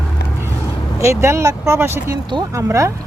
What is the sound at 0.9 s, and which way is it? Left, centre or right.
Speech, right.